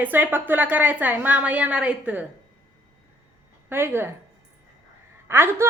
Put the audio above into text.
स्वयंपाक तुला करायचा आहे, मामा येणार आहे इथं. होय ग? अगं तू.